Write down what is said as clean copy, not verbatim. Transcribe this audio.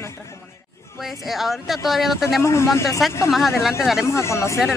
Nuestra comunidad. Pues ahorita todavía no tenemos un monto exacto, más adelante daremos a conocer.